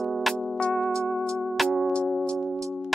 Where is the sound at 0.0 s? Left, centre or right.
Centre.